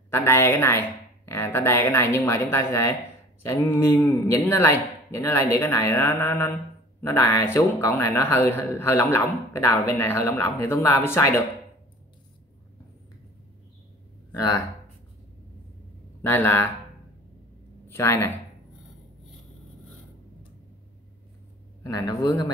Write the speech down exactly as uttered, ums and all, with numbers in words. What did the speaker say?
Ta đè cái này, à, ta đè cái này nhưng mà chúng ta sẽ sẽ nghiêng nhỉnh nó lên, nhỉnh nó lên để cái này nó nó nó nó đè xuống, còn cái này nó hơi hơi lỏng lỏng, cái đầu bên này hơi lỏng lỏng thì chúng ta mới xoay được. Rồi đây là xoay này, cái này nó vướng cái.